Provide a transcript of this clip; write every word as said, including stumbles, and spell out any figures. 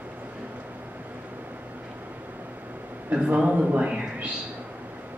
Of all the wires.